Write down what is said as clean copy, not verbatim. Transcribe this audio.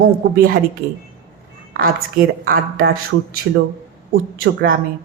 বঙ্কুবিহারীকে। আজকের আড্ডার সুর ছিল উচ্চ গ্রামে।